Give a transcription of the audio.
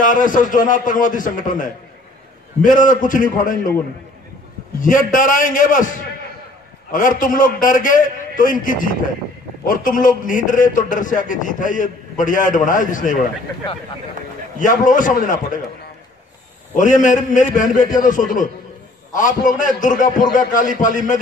RSS जो है ना आतंकवादी संगठन है। मेरा तो कुछ नहीं उखाड़ा इन लोगों ने। ये डराएंगे बस, अगर तुम लोग डर गए तो इनकी जीत है, और तुम लोग नहीं डरे तो डर से आगे जीत है। ये बढ़िया ऐड बना है जिसने बना, ये आप लोगों को समझना पड़ेगा। और ये मेरी बहन बेटियां तो सोच लो, आप लोग ने दुर्गापुर का काली पाली में।